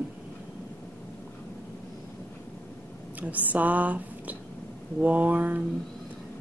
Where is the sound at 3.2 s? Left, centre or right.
Right.